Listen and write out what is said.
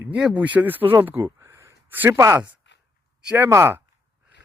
Nie bój się, on jest w porządku. Skrzypas! Siema!